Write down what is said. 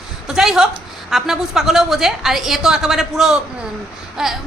তো যাই হোক, আপনা বুঝ পাগলেও বোঝে। আর এ তো একেবারে পুরো।